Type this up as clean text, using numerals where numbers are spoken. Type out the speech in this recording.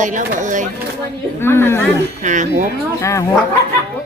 ยแล้วบ่เอ่ย 56 56